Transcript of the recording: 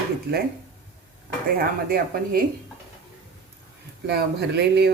घेतलं आहे. आता ह्यामध्ये आपण हे आपलं भरलेले.